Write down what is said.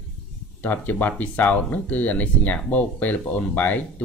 តបជាបទពិសោធន៍នោះគឺអានេះសញ្ញាបូកពេលបងអូនបែក។